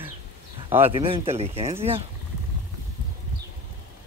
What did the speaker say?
Ah, ¿tienes inteligencia?